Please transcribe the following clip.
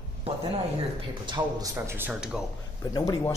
But then I hear the paper towel dispenser start to go, but nobody washed.